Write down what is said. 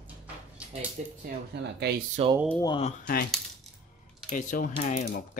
Đây, tiếp theo sẽ là cây số 2. Cây số 2 là một.